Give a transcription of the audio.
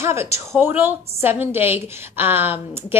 Have a total 7-day get